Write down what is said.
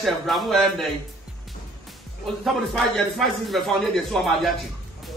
Chef, bramu ɛyɛ ndɛn. Some of the spice, yeah, the spices bɛ fa ne deɛ so ama ade akye.